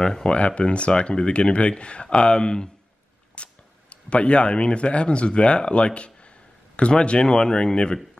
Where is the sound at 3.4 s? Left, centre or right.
Left.